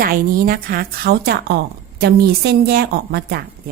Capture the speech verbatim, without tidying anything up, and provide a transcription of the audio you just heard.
ไก่นี้นะคะเขาจะออกจะมีเส้นแยกออกมาจาก